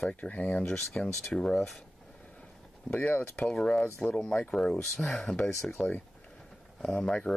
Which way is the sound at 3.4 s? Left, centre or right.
Centre.